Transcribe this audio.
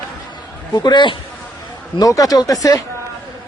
পুকুরে নৌকা চলতেছে।